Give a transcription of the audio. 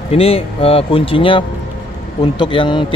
Ini kuncinya untuk yang